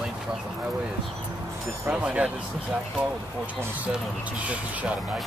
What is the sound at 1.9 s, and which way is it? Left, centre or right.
Speech, centre.